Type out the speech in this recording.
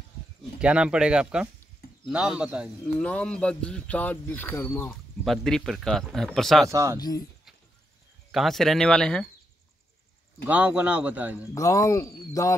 क्या नाम पड़ेगा आपका? नाम बताइए। नाम बद्री प्रसाद विश्वकर्मा। बद्री प्रसाद। जी। कहाँ से रहने वाले हैं? गांव का नाम बताइए। गांव।